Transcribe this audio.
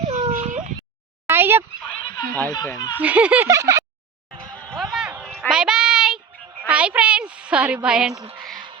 Hi చెప్. Hi friends. Bye bye. Hi friends. Sorry, bye అంటే.